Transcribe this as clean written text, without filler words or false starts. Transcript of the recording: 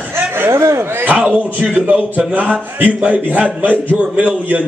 Amen. I want you to know tonight, you maybe hadn't made your million.